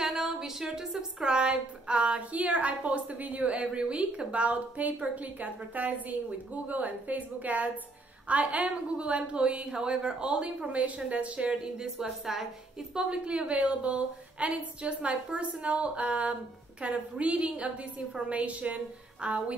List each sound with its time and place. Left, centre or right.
0.0 s a woman's voice: centre
12.9 s a woman's voice: centre